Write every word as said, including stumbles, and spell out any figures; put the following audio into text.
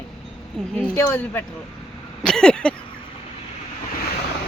ఇంటే వదిలిపెట్టరు.